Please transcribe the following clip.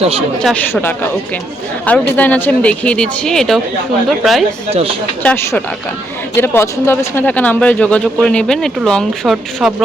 400 টাকা। ওকে, আরও ডিজাইন আছে, আমি দেখিয়ে দিচ্ছি। এটাও খুব সুন্দর, প্রাইস 400 টাকা। যেটা পছন্দ হবে স্ক্রিনে থাকা নাম্বারে যোগাযোগ করে নেবেন। একটু লং শর্ট সব।